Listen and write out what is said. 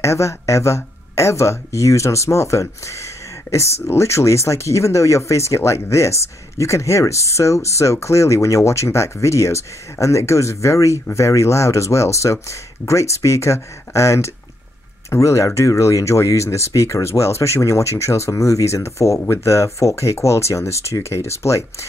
ever, ever, ever used on a smartphone. It's like even though you're facing it like this, you can hear it so, so clearly when you're watching back videos, and it goes very, very loud as well. So great speaker, and really I do really enjoy using this speaker as well, especially when you're watching trailers for movies in with the 4K quality on this 2K display.